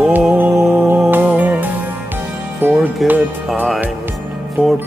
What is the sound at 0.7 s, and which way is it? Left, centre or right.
Music, right.